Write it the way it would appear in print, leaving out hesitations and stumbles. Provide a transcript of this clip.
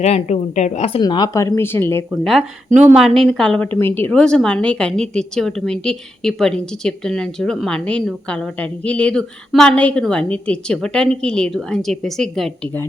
అంటూ ఉంటాడు. అసలు నా పర్మిషన్ లేకుండా నువ్వు మా అన్నయ్యని కలవటం ఏంటి? రోజు మా అన్నయ్యకి అన్నీ తెచ్చివ్వటం ఏంటి? ఇప్పటి నుంచి చెప్తున్నాను చూడు, మా అన్నయ్య నువ్వు కలవటానికి లేదు, మా అన్నయ్యకి నువ్వు అన్నీ తెచ్చి ఇవ్వటానికి లేదు అని చెప్పేసి గట్టిగా.